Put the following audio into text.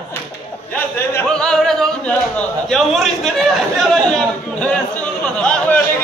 Ya sen Vallahi öğret oğlum ya. Ya vur işte ne ya? Yalan ya. Öğretsin oğlum adam. Bak böyle.